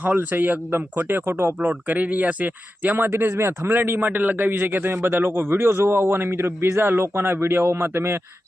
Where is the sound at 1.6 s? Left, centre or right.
Right.